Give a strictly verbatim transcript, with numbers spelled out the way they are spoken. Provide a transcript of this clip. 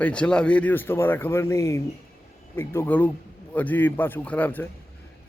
ભાઈ, છેલ્લા બે દિવસ તો મારા ખબર નહીં, એક તો ગળું હજી પાછું ખરાબ છે.